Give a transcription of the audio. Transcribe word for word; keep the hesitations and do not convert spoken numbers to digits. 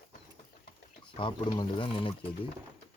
சாப்பிடுமென்று தான் நினைச்சது.